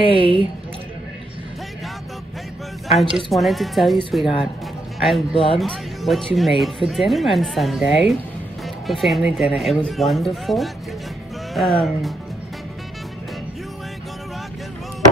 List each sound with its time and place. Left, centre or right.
0.0 s speech: left
3.0 s speech: centre
5.3 s speech: left
5.6 s speech: centre